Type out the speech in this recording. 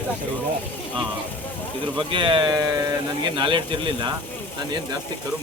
ಹಾಂ, ಇದ್ರ ಬಗ್ಗೆ ನನಗೆ ನಾಲೆಡ್ಜ್ ಇರಲಿಲ್ಲ. ನಾನು ಏನು ಜಾಸ್ತಿ ಕರು.